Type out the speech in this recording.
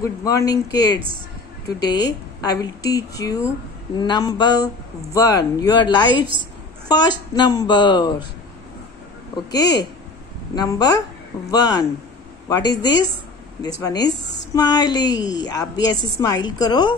Good morning, kids. Today I will teach you number 1, your life's first number. Okay, number 1. What is this? This one is smiley. आप भी ऐसे smile करो।